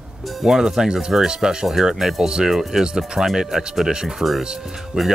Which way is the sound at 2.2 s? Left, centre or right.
Right.